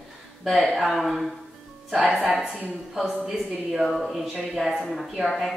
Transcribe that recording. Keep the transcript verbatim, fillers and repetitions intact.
But um, so I decided to post this video and show you guys some of my P R packages.